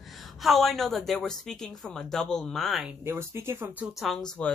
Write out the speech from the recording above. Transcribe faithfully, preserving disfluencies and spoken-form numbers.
How I know that they were speaking from a double mind, they were speaking from two tongues, was.